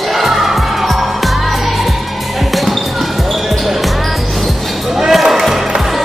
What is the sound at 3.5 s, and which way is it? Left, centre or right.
Basketball bounce, centre.